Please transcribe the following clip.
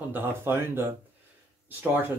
To have found a started.